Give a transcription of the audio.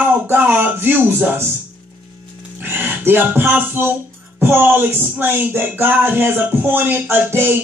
How God views us. The Apostle Paul explained that God has appointed a day.